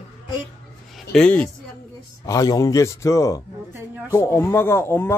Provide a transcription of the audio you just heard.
8. 8. Yes, youngest. 아, youngest. 10 years. 그 엄마가.